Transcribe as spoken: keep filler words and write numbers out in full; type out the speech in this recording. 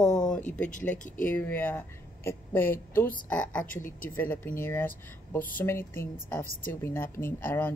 Ibeju-Lekki area, Epe, those are actually developing areas, but so many things have still been happening around.